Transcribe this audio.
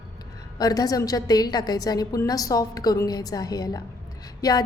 अर्धा चमचा तेल टाकायचं आणि पुन्हा सॉफ्ट करून घ्यायचं आहे याला. या.